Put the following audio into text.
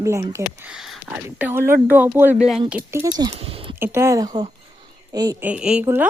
Blanket. আর এটা হলো double blanket, ঠিক আছে? এটা দেখো, এইগুলো।